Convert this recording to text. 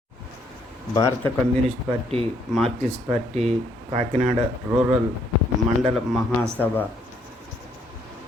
భారత communist party, Marxist party Kakinada rural మండల మహాసభ.